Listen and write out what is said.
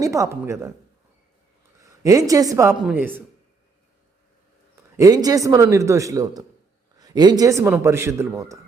పాపం కదా. ఏం చేసి పాపం చేసాం? ఏం చేసి మనం నిర్దోషులు అవుతాం? ఏం చేసి మనం పరిశుద్ధులం అవుతాం?